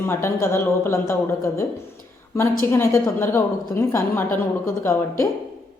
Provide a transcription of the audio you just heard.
Mutton కదా లోపలంతా ఉడకదు. మనకు చికెన్ అయితే తొందరగా ఉడుకుతుంది, కానీ మటన్ ఉడకదు కాబట్టి.